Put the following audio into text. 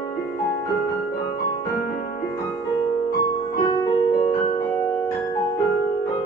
(no speech)